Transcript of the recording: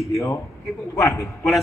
Che guardi, quella.